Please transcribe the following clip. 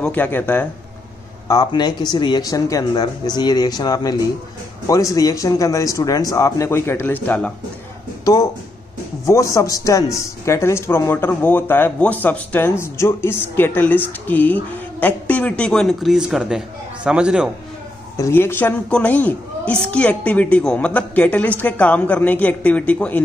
वो क्या कहता है, आपने किसी रिएक्शन के अंदर, जैसे ये रिएक्शन आपने ली और इस रिएक्शन के अंदर स्टूडेंट्स आपने कोई कैटलिस्ट डाला, तो वो substance, catalyst promoter वो होता है वो सब्सटेंस जो इस कैटलिस्ट की एक्टिविटी को इंक्रीज कर दे, समझ रहे हो, रिएक्शन को नहीं, इसकी एक्टिविटी को, मतलब कैटलिस्ट के काम करने की एक्टिविटी को।